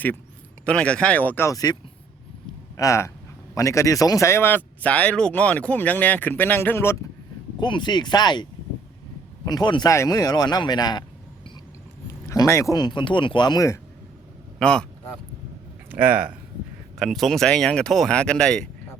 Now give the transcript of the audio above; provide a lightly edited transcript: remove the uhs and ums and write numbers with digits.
90 ตัวนั้นก็คายออก 90 วันนี้ก็ที่สงสัยว่าสายลูกน้องนี่คุ้มหยังแน่ขึ้นไปนั่งเทิงรถ คุ้มซีกซ้าย คอนโทรลซ้ายมือล้อนำไว้หน้า ข้างในคงคอนโทรลขวามือ เนาะ ครับ เออ คันสงสัยหยังก็โทรหากันได้ ครับ